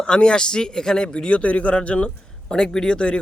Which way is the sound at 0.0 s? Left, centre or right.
Left.